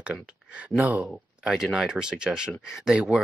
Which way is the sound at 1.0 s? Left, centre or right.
Centre.